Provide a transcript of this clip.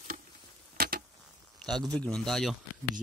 Tak wyglądają.